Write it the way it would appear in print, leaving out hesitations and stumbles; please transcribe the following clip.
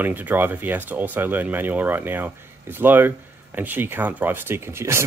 Wanting to drive if he has to also learn manual right now is low, and she can't drive stick and she doesn't